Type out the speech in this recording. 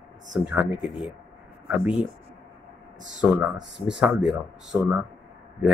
समझाने के लिए। अभी सोना, मिसाल दे रहा हूँ, सोना जो है।